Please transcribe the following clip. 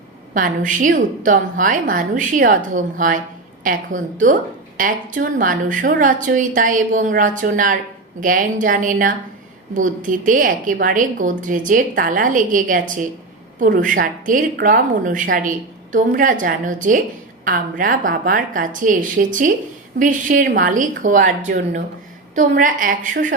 মানুষই উত্তম হয়, মানুষই অধম হয়। এখন তো একজন মানুষও রচয়িতা এবং রচনার জ্ঞান জানে না। বুদ্ধিতে একেবারে গোদরেজের তালা লেগে গেছে। পুরুষার্থের ক্রম অনুসারে তোমরা জানো যে আমরা বাবার কাছে এসেছি বিশ্বের মালিক হওয়ার জন্য। তোমরা 100।